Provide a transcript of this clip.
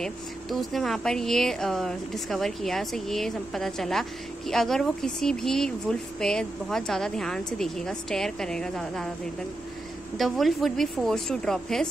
तो उसने वहाँ पर ये डिस्कवर किया, उसे ये पता चला कि अगर वो किसी भी वुल्फ पे बहुत ज़्यादा ध्यान से देखेगा, स्टेयर करेगा ज़्यादा ज़्यादा देर तक, the wolf would be forced to drop his।